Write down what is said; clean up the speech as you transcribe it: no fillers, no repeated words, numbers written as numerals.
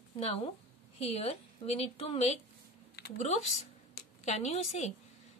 Now here we need to make groups. Can you see?